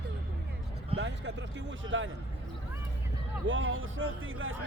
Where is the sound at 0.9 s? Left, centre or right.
Right.